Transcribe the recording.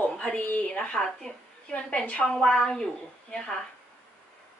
มพอดีนะคะที่มันเป็นช่องว่างอยู่เนี่ยค่ะ